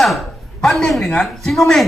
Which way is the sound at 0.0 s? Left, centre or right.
Centre.